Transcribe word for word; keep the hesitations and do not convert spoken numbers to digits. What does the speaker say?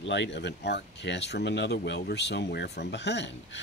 Light of an arc cast from another welder somewhere from behind.